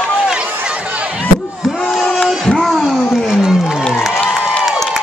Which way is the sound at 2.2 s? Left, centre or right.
Centre.